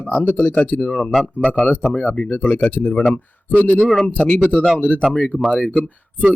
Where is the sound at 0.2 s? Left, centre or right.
Left.